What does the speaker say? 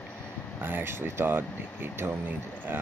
I actually thought he told me.